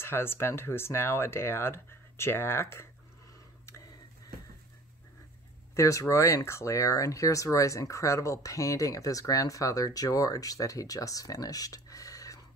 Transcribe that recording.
Husband, who's now a dad, Jack. There's Roy and Claire, and here's Roy's incredible painting of his grandfather, George, that he just finished.